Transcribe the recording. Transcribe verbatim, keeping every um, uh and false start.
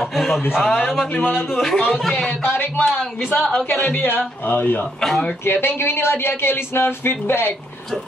Aku nggak bisa. Ayo Mas, lima lagu. Oke, tarik Mang. Bisa? Oke, ready ya? Oh iya. Oke, thank you. Inilah dia K listener feedback.